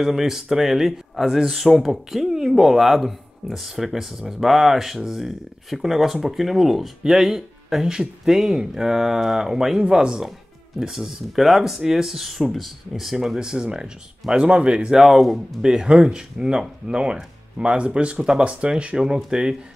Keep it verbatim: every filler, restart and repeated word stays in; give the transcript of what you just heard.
Meio estranha ali, às vezes soa um pouquinho embolado nessas frequências mais baixas e fica um negócio um pouquinho nebuloso. E aí a gente tem uh, uma invasão desses graves e esses subs em cima desses médios. Mais uma vez, é algo berrante? Não, não é. Mas depois de escutar bastante, eu notei.